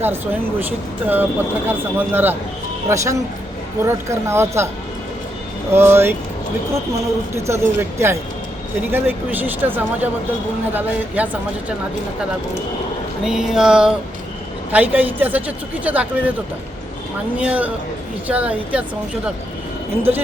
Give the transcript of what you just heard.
स्वयंघोषित पत्रकार समजणारा प्रशांत कोरटकर नावाचा एक विकृत मनोवृत्तीचा जो व्यक्ती आहे, त्यांनी काल एक विशिष्ट समाजाबद्दल बोलण्यात आलं आहे, या समाजाच्या नादी नका लागू आणि काही काही इतिहासाचे चुकीचे दाखले देत होता. माननीय इतिहास संशोधक इंद्रजित.